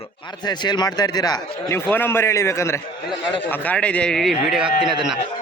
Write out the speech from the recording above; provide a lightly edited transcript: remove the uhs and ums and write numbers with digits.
ಮಾಡ್ತಾ ಸೇಲ್ ಮಾಡ್ತಾ ಇರ್ತೀರಾ? ನಿಮ್ಮ ಫೋನ್ ನಂಬರ್ ಹೇಳಿ ಬೇಕಂದ್ರೆ. ಆ ಕಾರ್ಡ್ ಇದೆ, ಇಡೀ ವಿಡಿಯೋ ಹಾಕ್ತೀನಿ ಅದನ್ನು.